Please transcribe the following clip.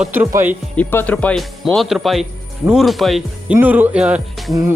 10 ರೂಪಾಯಿ, 20 ರೂಪಾಯಿ, 30 ರೂಪಾಯಿ, 100 ರೂಪಾಯಿ, 200.